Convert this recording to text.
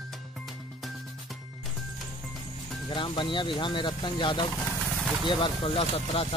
ग्राम बनिया विधा में रतन यादव वित्तीय वर्ष 16-17 का।